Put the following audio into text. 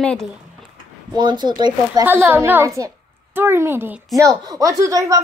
Minute. 1, 2, 3, 4, 5, 6, 7, 8, 9, 10. 3 minutes. No. 1, 2, 3, 4,